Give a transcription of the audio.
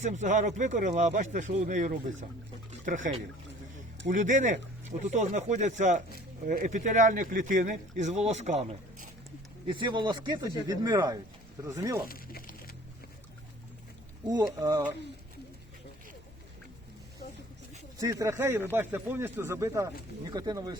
Цигарок викорила, а бачите, що у неї робиться в трахеї. У людини отут знаходяться епітеліальні клітини із волосками. І ці волоски тоді відмирають. Зрозуміло? У цій трахеї, ви бачите, повністю забита нікотиновою.